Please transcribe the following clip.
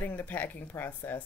The packing process.